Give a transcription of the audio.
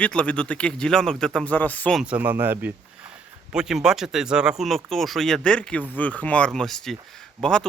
Світла від таких ділянок, де там зараз сонце на небі. Потім, бачите, за рахунок того, що є дирки в хмарності, багато.